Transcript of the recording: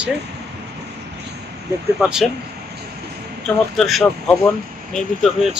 দেখতে পাচ্ছেন চমৎকার সব ভবন নির্মিত হয়েছে।